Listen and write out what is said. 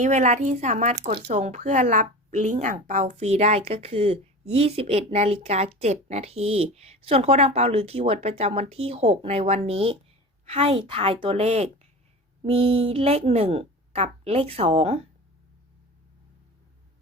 เวลาที่สามารถกดส่งเพื่อรับลิงก์อั่งเปาฟรีได้ก็คือ 21นาฬิกา7นาที ส่วนโค้ดอั่งเปาหรือ keyword ประจำวันที่ 6 ในวันนี้ ให้ทายตัวเลข มีเลข 1 กับเลข 2